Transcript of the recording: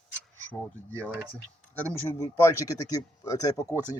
Що тут робиться? Я думаю, що пальчики такі цей покоцані.